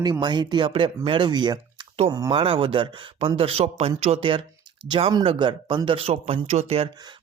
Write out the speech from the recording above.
માહિતી આપણે મેળવીએ તો માણાવદર 1575, જામનગર 1575.